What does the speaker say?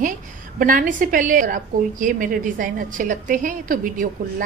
बनाने से पहले अगर आपको ये मेरे डिज़ाइन अच्छे लगते हैं तो वीडियो को।